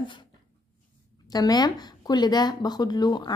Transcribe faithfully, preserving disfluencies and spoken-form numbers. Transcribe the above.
تمام، كل ده باخد له.